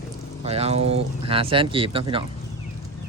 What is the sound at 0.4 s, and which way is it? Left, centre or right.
Speech, centre.